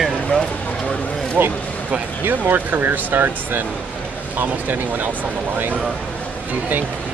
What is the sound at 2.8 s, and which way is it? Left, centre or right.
Speech, right.